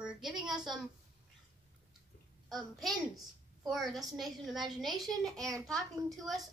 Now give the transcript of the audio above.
For giving us pins for Destination Imagination and talking to us.